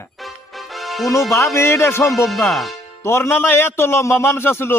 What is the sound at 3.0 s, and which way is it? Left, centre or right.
A man's voice, left.